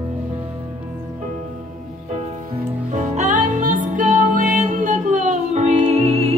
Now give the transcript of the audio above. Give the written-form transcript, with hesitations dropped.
I must go in the glory.